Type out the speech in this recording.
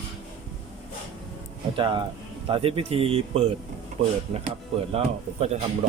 ก็จะสาธิตวิธีเปิดนะครับ เปิดแล้วผมก็จะทำ